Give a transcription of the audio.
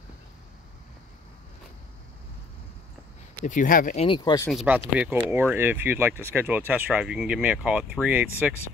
If you have any questions about the vehicle or if you'd like to schedule a test drive, you can give me a call at 386.